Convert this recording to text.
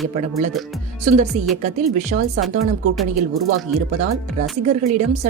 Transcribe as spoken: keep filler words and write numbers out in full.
செய்யப்பட உள்ளது. சுந்தர் சி இயக்கத்தில் விஷால் சந்தானம் கூட்டணியில் உருவாகி இருப்பதால் ரசிகர்களிடம்.